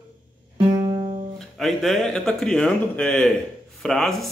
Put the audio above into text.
A ideia é estar criando frases.